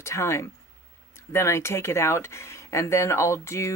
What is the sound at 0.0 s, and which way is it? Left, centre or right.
Speech, left.